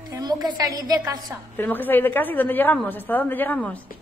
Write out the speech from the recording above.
Tenemos que salir de casa. Tenemos que salir de casa y ¿dónde llegamos? ¿Hasta dónde llegamos?